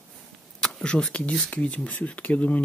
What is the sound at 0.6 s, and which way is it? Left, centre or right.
Speech, centre.